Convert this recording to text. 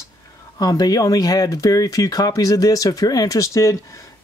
They only had very few copies of this, so if you're interested,